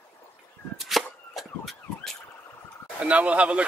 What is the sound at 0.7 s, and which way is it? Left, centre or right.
Siren, centre.